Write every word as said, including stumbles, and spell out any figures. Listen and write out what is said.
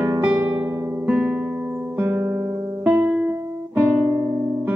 (no speech)